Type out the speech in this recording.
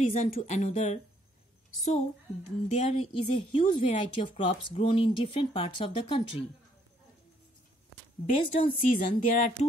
Region to another, so there is a huge variety of crops grown in different parts of the country. Based on season, there are two